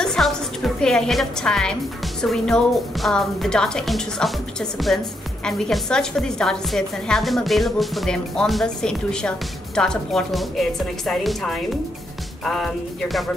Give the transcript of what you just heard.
This helps us to prepare ahead of time so we know the data interests of the participants, and we can search for these data sets and have them available for them on the St. Lucia data portal. It's an exciting time. Your government.